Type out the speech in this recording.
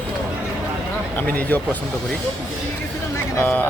আমি নিজেও পছন্দ করি।